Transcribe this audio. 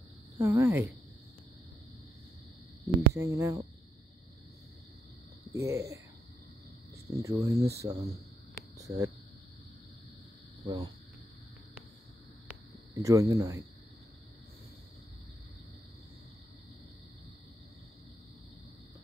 Alright. You just hanging out? Yeah. Just enjoying the sun. Set. Well, enjoying the night.